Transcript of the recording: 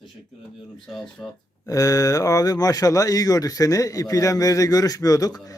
Teşekkür ediyorum. Sağ ol Suat. Abi maşallah iyi gördük seni. İpiyle beri de görüşmüyorduk. Allah